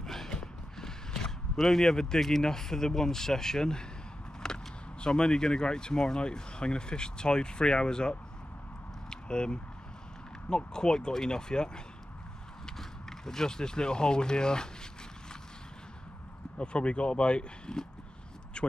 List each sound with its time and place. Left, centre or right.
0.0 s a sound: centre
0.3 s creak: left
1.6 s speech: centre
1.9 s speech: centre
4.4 s vehicle: left
5.0 s speech: left
9.1 s a sound: left
10.5 s speech: left
16.5 s speech: left
18.6 s a sound: left